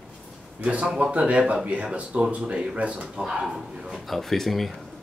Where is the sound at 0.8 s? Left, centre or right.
Centre.